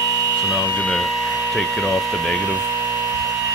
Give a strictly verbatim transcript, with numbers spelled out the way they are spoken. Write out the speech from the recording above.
So now I'm gonna take it off the negative.